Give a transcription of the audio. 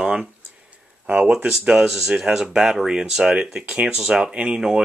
On. What this does is it has a battery inside it that cancels out any noise.